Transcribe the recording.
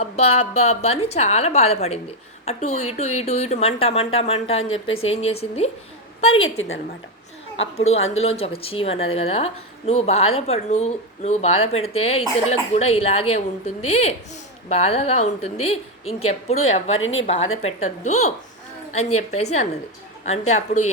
అబ్బా అబ్బా అబ్బా అని చాలా బాధపడింది. అటు ఇటు ఇటు ఇటు మంట మంట మంట అని చెప్పేసి ఏం చేసింది, పరిగెత్తింది అనమాట. అప్పుడు అందులోంచి ఒక చీమ అన్నది కదా, నువ్వు బాధ పెడితే ఇతరులకు కూడా ఇలాగే ఉంటుంది, బాధగా ఉంటుంది, ఇంకెప్పుడు ఎవరిని బాధ పెట్టద్దు అని చెప్పేసి అన్నది. అంటే అప్పుడు.